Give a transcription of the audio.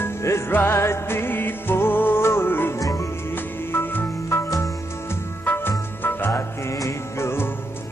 Is right before me. But I can't go.